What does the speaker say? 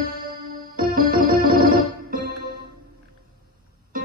(no speech)